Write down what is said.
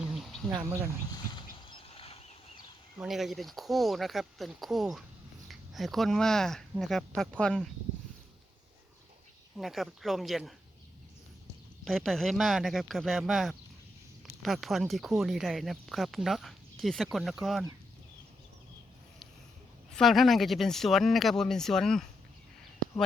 งามเหมือนกัน วันนี้ก็จะเป็นคู่นะครับ เป็นคู่ ให้คนมานะครับ พักผ่อน นะครับลมเย็น ไปไปไปมานะครับกับแวะมา พักผ่อนที่คู่นี้ได้นะครับเนาะที่สกลนคร ฝั่งทางนั้นก็จะเป็นสวนนะครับผมเป็นสวน